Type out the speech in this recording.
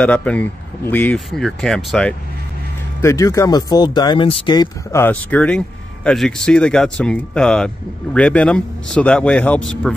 Set up and leave your campsite. They do come with full Diamondscape skirting. As you can see, they got some rib in them, so that way it helps prevent.